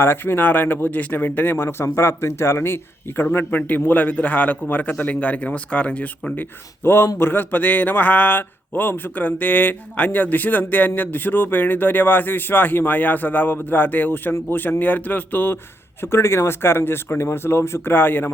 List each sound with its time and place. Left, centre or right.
0.0 s speech: left